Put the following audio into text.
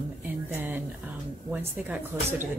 And then once they got closer to the